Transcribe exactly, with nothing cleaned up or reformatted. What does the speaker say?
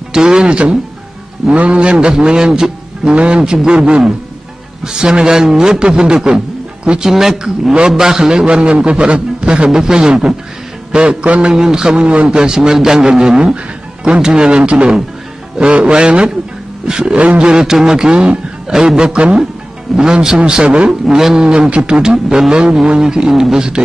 Te yéen itam noonu ngeen def, na ngeen ci na ngeen ci góorgóorlu. Sénégal ñépp a fi dëkkoon, ku ci nekk loo baaxle war ngeen ko fara fexe ba feeñal ko. Kon nag ñun xamuñu woon Père Chimère, jàngal ngeen ñu, continuer leen ci loolu. Waaye nag ay njëriñam ak ay bokkam bu doon suñu sago ngeen ñam ci tuuti ba loolu moo ñu fi indi bésu tey.